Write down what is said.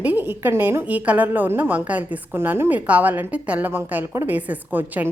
ఇక్కడ నేను ఈ కలర్లో ఉన్న వంకాయలు తీసుకున్నాను. మీరు కావాలంటే తెల్ల వంకాయలు కూడా వేసేసుకోవచ్చండి.